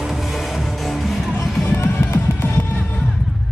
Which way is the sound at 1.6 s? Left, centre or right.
Left.